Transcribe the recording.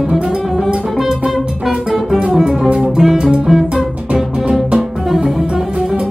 (no speech)